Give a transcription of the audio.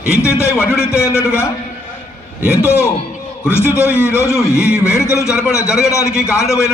ఇంతింతై వడ్డుడింతై అన్నట్టుగా ఎంతో కృషితో ఈ రోజు ఈ వేడుకలు జరగడానికి కారణమైన.